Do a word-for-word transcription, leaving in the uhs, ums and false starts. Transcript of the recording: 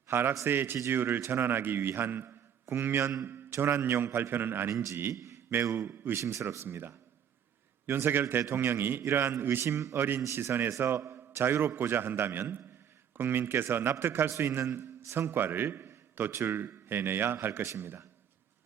하락세의 지지율을 전환하기 위한 국면 전환용 발표는 아닌지 매우 의심스럽습니다. 윤석열 대통령이 이러한 의심 어린 시선에서 자유롭고자 한다면 국민께서 납득할 수 있는 성과를 도출해내야 할 것입니다.